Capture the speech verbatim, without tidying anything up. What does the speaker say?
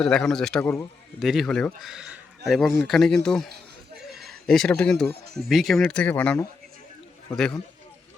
দেখানোর চেষ্টা করব দেরি হলেও। আর এবং এখানে কিন্তু এই সেটআপটি কিন্তু বি ক্যাবিনেট থেকে বানানো। তো দেখুন।